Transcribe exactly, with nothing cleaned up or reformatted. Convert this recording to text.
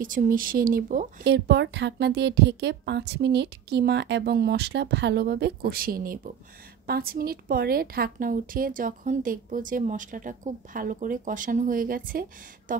কিছু মিশিয়ে নিব। এরপর ঢাকনা দিয়ে ঢেকে পাঁচ মিনিট কিমা এবং মশলা ভালোভাবে কষিয়ে নিব। পাঁচ মিনিট পরে ঢাকনা উঠিয়ে যখন দেখব যে মশলাটা খুব ভালো করে কষানো হয়ে গেছে, তখন।